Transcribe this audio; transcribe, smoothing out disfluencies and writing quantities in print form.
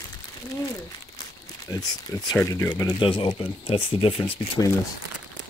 It's hard to do it, but it does open. That's the difference between this.